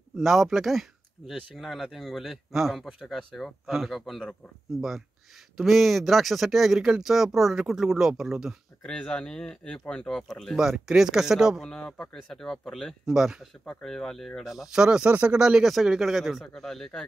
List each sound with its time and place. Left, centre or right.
0.2 s speech: centre
8.8 s speech: centre
10.6 s speech: centre
11.6 s speech: centre
13.0 s speech: centre
13.7 s speech: centre
15.0 s speech: right
15.3 s speech: centre
15.6 s speech: centre